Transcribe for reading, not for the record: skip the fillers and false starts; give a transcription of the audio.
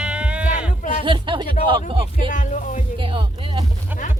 จ้าลูกปลา แล้วจะออก แกะออกได้เหรอ ฮะ